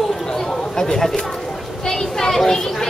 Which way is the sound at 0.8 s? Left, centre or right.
Centre.